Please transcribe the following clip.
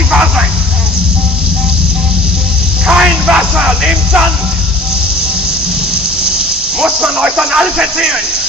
Wahr sein! Kein Wasser, nehmt Sand! Muss man euch dann alles erzählen?